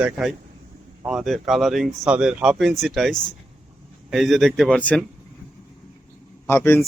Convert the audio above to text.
দেখাই আমাদের কালারিং ছাদের হাফ ইঞ্চি টাইলস। এই যে দেখতে পাচ্ছেন, হাফ।